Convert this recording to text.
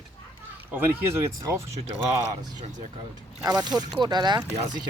Auch wenn ich hier so jetzt drauf schütte, wow, das ist schon sehr kalt. Aber tut gut, oder? Ja, sicher.